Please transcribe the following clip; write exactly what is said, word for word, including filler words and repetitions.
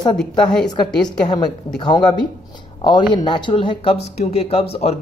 ऐसा दिखता है, इसका टेस्ट क्या है मैं दिखाऊंगा अभी। और ये नेचुरल है, कब्ज़, क्योंकि कब्ज़ और।